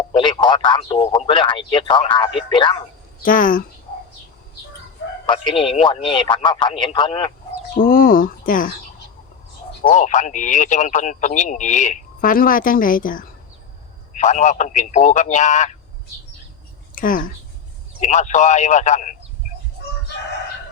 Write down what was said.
ก็เลยขอสามตัว ผมก็เลยให้ 725 ติดไปนำ จ้า บัดทีนี้งวดนี้ผันมาฝันเห็นเพิ่น โอ้ จ้า โอ้ ฝันดีอยู่ แต่มันเพิ่นยินดี ฝันว่าจังใดจ้า ฝันว่าเพิ่นเป็นปู่กับย่า ค่ะ สิมาซอยว่าซั่น